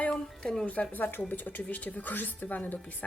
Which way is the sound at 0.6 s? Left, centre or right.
Left.